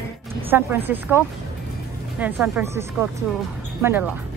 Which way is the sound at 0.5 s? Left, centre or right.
Centre.